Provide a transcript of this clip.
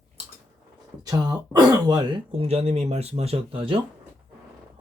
자왈 공자님이 말씀하셨다죠.